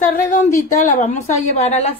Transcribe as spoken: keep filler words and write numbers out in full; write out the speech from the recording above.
Esta redondita la vamos a llevar a la